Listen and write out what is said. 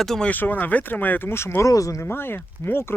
Я думаю, що вона витримає, тому що морозу немає, мокро.